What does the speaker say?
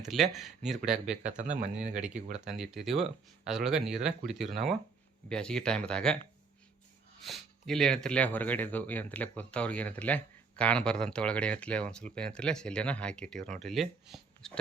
ಏನಂತಿರ್ಲೆ ನೀರು ಕುಡಿಯಾಕ ಬೇಕಂತಂದು ಮಣ್ಣಿನ ಗಡಿಗೆ ಕೂಡ ತಂದು ಇಟ್ಟಿದ್ದೀವಿ. ಅದ್ರೊಳಗೆ ನೀರನ್ನ ಕುಡಿತೀವಿ ನಾವು ಬ್ಯಾಸಿಗೆ ಟೈಮ್ದಾಗ. ಇಲ್ಲಿ ಏನಂತಿರ್ಲೆ ಹೊರಗಡೆದು ಏನಂತಿರ್ಲೆ ಕುಂತವ್ರಿಗೆ ಏನಂತಿರ್ಲೆ ಕಾಣಬಾರ್ದಂತ ಒಳಗಡೆ ಏನಂತಿರ್ಲೆ ಒಂದು ಸ್ವಲ್ಪ ಏನಂತಿರ್ಲೆ ಶಲ್ಯನ ಹಾಕಿಟ್ಟಿವ್ರು ನೋಡ್ರಿ ಇಲ್ಲಿ. ಇಷ್ಟ.